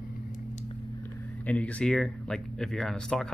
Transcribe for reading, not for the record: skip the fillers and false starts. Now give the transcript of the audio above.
And you can see here, like if you're on a stock